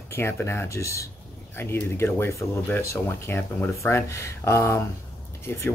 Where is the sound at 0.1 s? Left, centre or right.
Left.